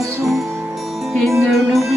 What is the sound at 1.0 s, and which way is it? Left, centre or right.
Music, centre.